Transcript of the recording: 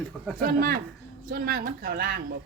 ส่วนมากมันเข้าล่างบ่